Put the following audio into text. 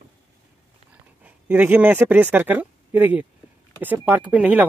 ये देखिए मैं इसे प्रेस कर कर, ये देखिए इसे पार्क पे नहीं लगा।